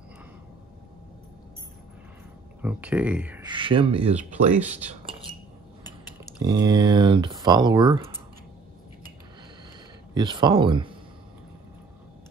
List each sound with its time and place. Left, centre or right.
2.6 s speech: centre; by 4.3 s right
4.6 s speech: centre
6.4 s speech: centre
10.1 s speech: centre